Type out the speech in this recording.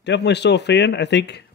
Definitely still a fan. I think